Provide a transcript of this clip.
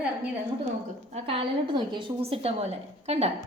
ഇറങ്ങിയത് അങ്ങോട്ട് നോക്ക്, ആ കാലിലോട്ട് നോക്കിയേ, ഷൂസ് ഇട്ട പോലെ കണ്ട.